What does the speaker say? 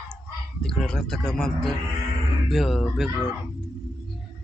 तिकडे रथा का मालतं भिगवण.